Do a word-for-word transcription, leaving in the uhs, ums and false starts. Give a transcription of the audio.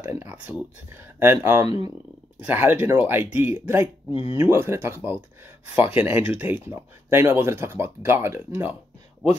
And absolute. And um, so I had a general idea that I knew I was gonna talk about fucking Andrew Tate. No. Did I know I was gonna talk about God? No. Was